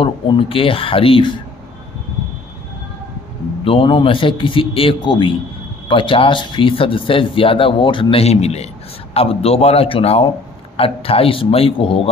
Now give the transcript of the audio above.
उनके हरीफ दोनों में से किसी एक को भी 50% से ज़्यादा वोट नहीं मिले। अब दोबारा चुनाव 28 मई को होगा।